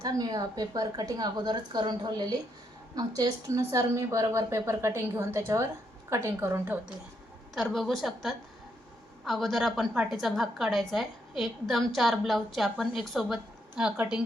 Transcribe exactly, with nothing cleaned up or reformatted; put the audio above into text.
मी paper cutting अगोदरच करून ठेवलेली. मग चेस्टनुसार मी बरोबर पेपर कटिंग घेऊन त्याच्यावर कटिंग करून ठेवते. तर बघू शकतात, अगोदर आपण पाठीचा भाग काढायचा आहे. एकदम चार ब्लाऊजचे आपण एक सोबत कटिंग.